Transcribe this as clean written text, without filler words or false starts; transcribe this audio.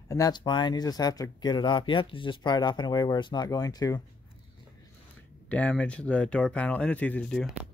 And that's fine. You just have to get it off. You have to just pry it off in a way where it's not going to damage the door panel, and it's easy to do.